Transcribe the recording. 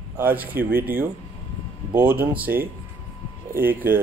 आज की वीडियो बोधन से एक।